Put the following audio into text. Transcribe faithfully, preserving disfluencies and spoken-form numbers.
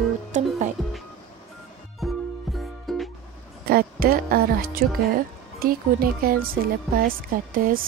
Tempat. Kata arah juga digunakan selepas kata.